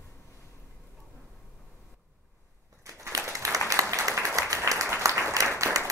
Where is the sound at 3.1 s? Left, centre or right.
Right.